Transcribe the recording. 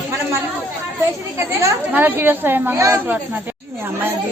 మన గిరస్తాయి మంగళవారం.